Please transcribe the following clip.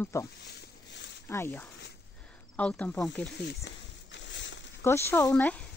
Tampão. Aí, ó. Ó o tampão que ele fez. Ficou show, né?